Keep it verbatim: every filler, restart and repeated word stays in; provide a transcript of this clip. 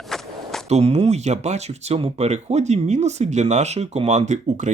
Тому я бачу в цьому переході мінуси для нашої команди.